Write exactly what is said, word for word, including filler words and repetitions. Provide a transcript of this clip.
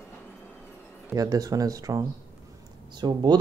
Yeah, this one is strong. So both.